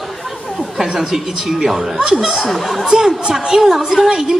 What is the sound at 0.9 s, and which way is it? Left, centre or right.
A woman's voice, centre.